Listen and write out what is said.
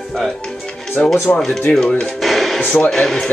Alright, so what you want to do is destroy everything.